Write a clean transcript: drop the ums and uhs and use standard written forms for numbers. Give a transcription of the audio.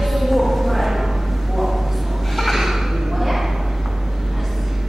Суох. Суох.